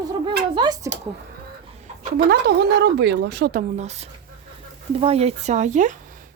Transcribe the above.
Зробила застібку, щоб вона того не робила. Що там у нас? Два яйця є.